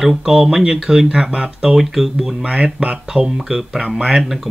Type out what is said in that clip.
រូបកមិញយើងឃើញថាបាតតូចគឺ4ម៉ែត្រ បាតធំគឺ5ម៉ែត្រ និង